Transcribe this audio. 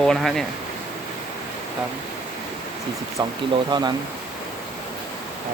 นะฮะเนี่ย ครับ 42 กิโลเท่านั้น